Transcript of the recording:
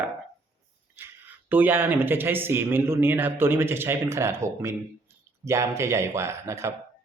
ตัวยางเนี่ยมันจะใช้ 4 มิลรุ่นนี้นะครับ ตัวนี้มันจะใช้เป็นขนาด 6 มิล ยางมันจะใหญ่กว่านะครับ